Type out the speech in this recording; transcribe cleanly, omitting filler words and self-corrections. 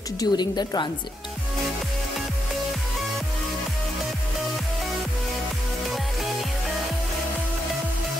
During the transit.